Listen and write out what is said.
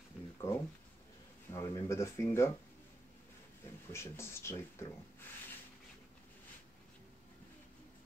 There you go. Now remember the finger, then push it straight through.